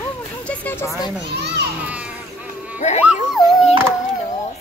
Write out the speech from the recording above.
Oh, Jessica, Jessica. Finally. Where are you? Iloilo.